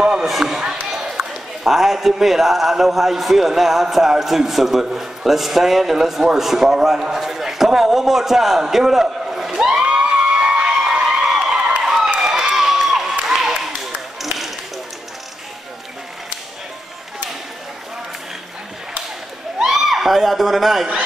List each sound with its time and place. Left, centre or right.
0.2 s speech: centre
0.6 s a sound: centre
1.7 s a man's voice: centre
9.7 s cheering: centre
11.8 s a sound: centre
19.6 s a man's voice: centre